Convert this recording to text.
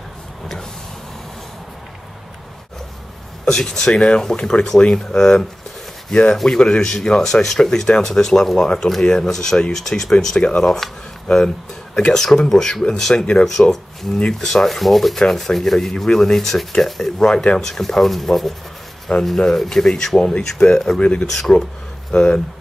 Okay. As you can see now, looking pretty clean. Yeah, what you've got to do is, you know, like I say, strip these down to this level like I've done here, and as I say, use teaspoons to get that off, and get a scrubbing brush in the sink, you know, sort of nuke the site from orbit kind of thing. You know, you really need to get it right down to component level and give each one, each bit, a really good scrub.